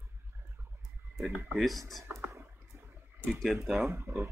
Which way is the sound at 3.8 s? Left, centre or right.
Right.